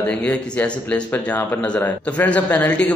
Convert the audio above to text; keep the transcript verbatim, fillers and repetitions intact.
देंगे किसी ऐसे प्लेस पर जहां पर नजर आए। तो फ्रेंड्स, अब पेनल्टी के।